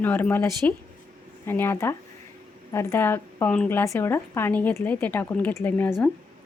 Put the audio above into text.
Normal अशी. आणि आता अर्धा पाऊण ग्लास एवढं पाणी घेतलं आहे, ते टाकून घेतलं मी अजून.